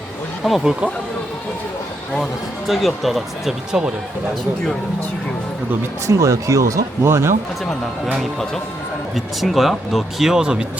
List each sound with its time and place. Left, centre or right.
0.4 s speech: centre
2.6 s speech: centre
6.1 s speech: right
7.6 s speech: centre